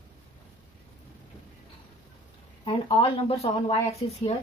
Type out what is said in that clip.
And all numbers on y-axis here.